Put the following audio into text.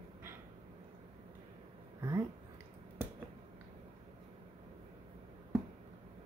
Alright.